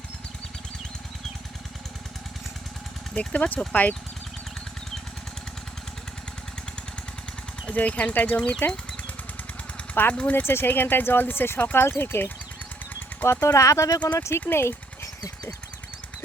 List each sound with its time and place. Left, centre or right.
3.2 s speech: left
7.7 s speech: left
8.4 s speech: centre
9.9 s speech: left
10.2 s speech: left
10.4 s speech: left
13.4 s speech: left
14.2 s speech: left
14.5 s speech: left